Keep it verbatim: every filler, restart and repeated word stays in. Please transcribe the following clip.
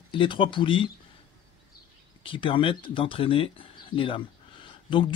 Les trois poulies qui permettent d'entraîner les lames. Donc.